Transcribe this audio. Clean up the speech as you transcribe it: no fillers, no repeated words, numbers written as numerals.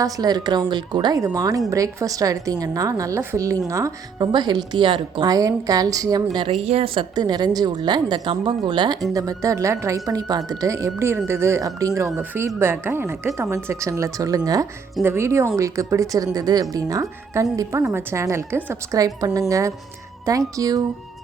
லாஸில் இருக்கிறவங்களுக்கு கூட இது மார்னிங் பிரேக்ஃபாஸ்ட்டாக எடுத்திங்கன்னா நல்ல ஃபில்லிங்காக ரொம்ப ஹெல்த்தியாக இருக்கும். அயன், கால்சியம் நிறைய சத்து நிறைஞ்சு உள்ள இந்த கம்பங்கூழை இந்த மெத்தடில் ட்ரை பண்ணி பார்த்துட்டு எப்படி இருந்தது அப்படிங்கிற உங்கள் ஃபீட்பேக்கை எனக்கு கமெண்ட் செக்ஷனில் சொல்லுங்கள். இந்த வீடியோ உங்களுக்கு பிடிச்சிருந்தது அப்படின்னா கண்டிப்பாக நம்ம சேனலுக்கு சப்ஸ்கிரைப் பண்ணுங்கள். Thank you.